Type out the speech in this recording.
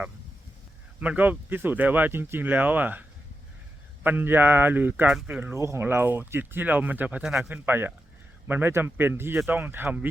มันก็พิสูจน์ได้ว่าจริง ๆ แล้วอ่ะ ปัญญาหรือการตื่นรู้ของเราจิตที่เรามันจะพัฒนาขึ้นไปอ่ะ มันไม่จำเป็นที่จะต้องทำวิ